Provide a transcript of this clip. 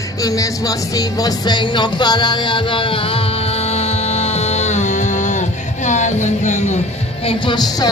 E mesmo assim você não para de adorar. Aguantando em tus.